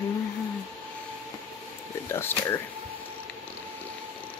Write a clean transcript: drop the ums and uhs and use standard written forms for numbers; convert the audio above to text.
The duster.